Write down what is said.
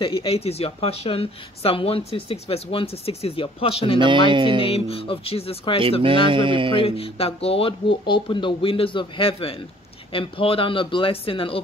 38 is your portion. Psalm 126 verse 1 to 6 is your portion. In the mighty name of Jesus Christ of Nazareth, we pray that God will open the windows of heaven and pour down a blessing and over.